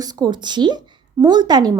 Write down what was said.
করছি মুলতানি।